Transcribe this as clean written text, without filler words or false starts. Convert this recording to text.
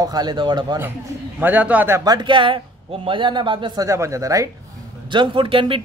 खा लेता वड़ा पाव ना, मजा तो आता है, बट क्या है वो मजा ना बाद में सजा बन जाता है, right. Junk food can be.